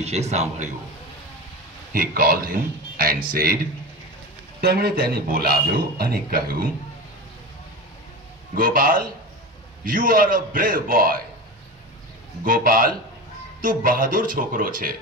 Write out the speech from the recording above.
વિશે સાંભળ્યું. He called him and said, તેમણે તેને બોલાવ્યો અને કહ્યું, "Gopal, you are a brave boy." Gopal, તું બહાદુર છોકરો છે.